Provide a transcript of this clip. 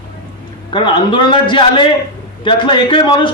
कारण आंदोलनात जे आले त्यातला एकही माणूस.